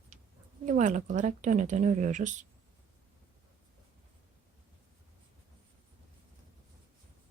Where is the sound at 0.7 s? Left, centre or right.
Right.